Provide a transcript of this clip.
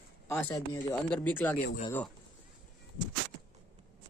આ સાઈડની અંદર બીક લાગે એવું છે જો.